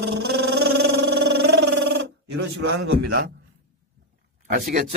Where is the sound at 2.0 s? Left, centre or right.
Right.